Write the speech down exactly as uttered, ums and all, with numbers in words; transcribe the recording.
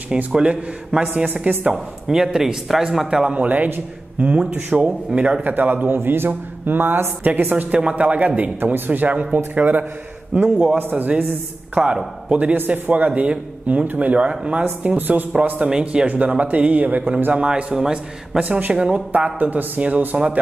Quem escolher, mas sim essa questão. Mi A três traz uma tela AMOLED muito show, melhor do que a tela do OnVision, mas tem a questão de ter uma tela H D, então isso já é um ponto que a galera não gosta às vezes. Claro, poderia ser Full H D, muito melhor, mas tem os seus prós também, que ajuda na bateria, vai economizar mais, tudo mais, mas você não chega a notar tanto assim a resolução da tela.